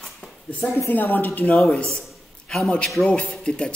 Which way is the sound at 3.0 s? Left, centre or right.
Centre.